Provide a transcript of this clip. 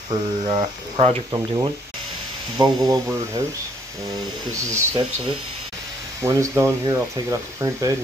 For project I'm doing, bungalow birdhouse, and this is the steps of it. When it's done here, I'll take it off the print bed.